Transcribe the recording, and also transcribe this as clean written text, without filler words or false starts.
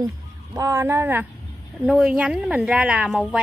Bo nó nè, nuôi nhánh mình ra là màu vàng.